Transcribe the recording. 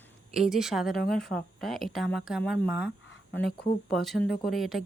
এই যে সাদা রঙের ফ্রকটা, এটা আমাকে আমার মা মানে খুব পছন্দ করে এটা।